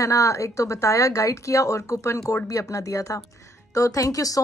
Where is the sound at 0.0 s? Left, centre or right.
Left.